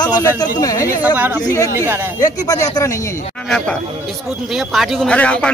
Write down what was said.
नेतृत्व में है, एक की पदयात्रा नहीं है ये। इसको नहीं पार्टी को। अरे आपका।